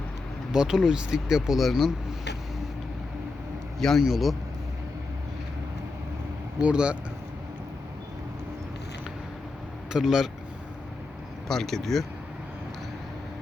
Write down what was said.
Batı Lojistik depolarının yan yolu. Burada tırlar park ediyor.